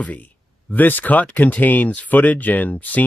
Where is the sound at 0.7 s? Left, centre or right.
Left.